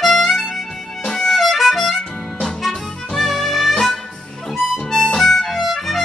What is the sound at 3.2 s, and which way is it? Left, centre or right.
Music, centre.